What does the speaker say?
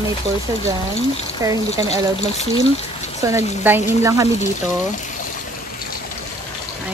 May pool siya dyan. Pero hindi kami allowed mag-swim. So, nag-dine in lang kami dito.